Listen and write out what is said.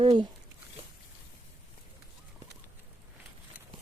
ย